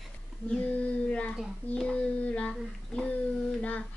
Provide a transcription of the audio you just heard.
ゆらゆらゆら。